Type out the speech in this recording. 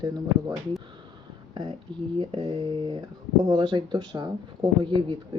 Нумерології. І в кого лежить душа, в кого є.